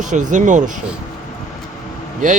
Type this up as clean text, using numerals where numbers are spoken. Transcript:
Замерзший. Я.